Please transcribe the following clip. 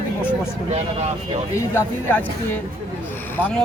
বসবাস করি। এই জাতির আজকে বাংলা।